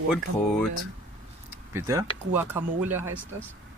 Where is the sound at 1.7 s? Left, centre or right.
Centre.